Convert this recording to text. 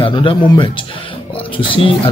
Another moment to see.